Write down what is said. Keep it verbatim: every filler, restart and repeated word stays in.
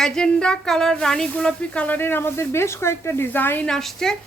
Magenta colour, রানী গোলাপি কালারের আমাদের বেশ কয়েকটা ডিজাইন আসছে।